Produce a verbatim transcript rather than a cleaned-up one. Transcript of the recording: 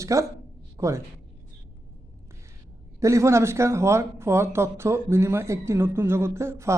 আবিষ্কার করে। টেলিফোন আবিষ্কার হওয়ার পর তথ্য বিনিময় একটি নতুন জগতে পা।